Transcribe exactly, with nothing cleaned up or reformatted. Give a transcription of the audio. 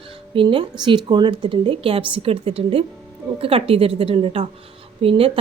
പിന്നെ sweet corn എടുത്തിട്ടുണ്ട്, capsicum എടുത്തിട്ടുണ്ട്, ഒക്കെ കട്ട് ചെയ്തെടുത്തിട്ടുണ്ട് കേട്ടോ. പിന്നെ.